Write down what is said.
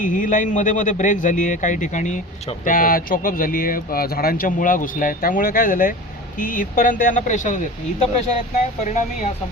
ही line मध्ये मध्ये break झाली आहे, काही ठिकाणी त्या चॉकअप झाली आहे, झाडांच्या मुळा घुसल्या आहे. त्यामुळे काय झालंय की इथपर्यंत यांना प्रेशर येत नाही, इथं प्रेशर येत नाही, परिणामी या.